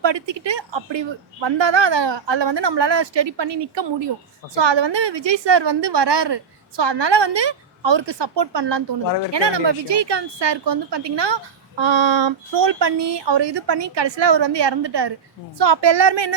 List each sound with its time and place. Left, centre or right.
0.0 s a woman's voice: right
11.8 s a woman's voice: right